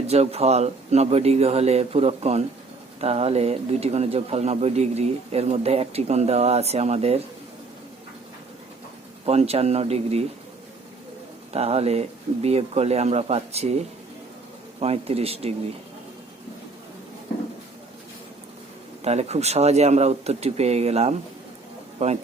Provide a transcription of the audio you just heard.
যোগফল 90 ডিগ্রি হলে পূরক কোণ, তাহলে দুইটি কোণের যোগফল 90 ডিগ্রি, এর মধ্যে একটি কোণ দেওয়া আছে আমাদের 55 ডিগ্রি, তাহলে বিয়োগ করলে আমরা পাচ্ছি 35 ডিগ্রি। তাহলে খুব সহজে আমরা উত্তরটি পেয়ে গেলাম।